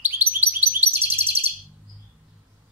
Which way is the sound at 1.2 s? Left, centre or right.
Centre.